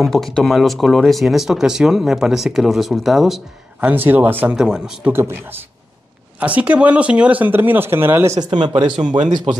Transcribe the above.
Un poquito más los colores y en esta ocasión me parece que los resultados han sido bastante buenos. ¿Tú qué opinas? Así que bueno, señores, en términos generales este me parece un buen dispositivo.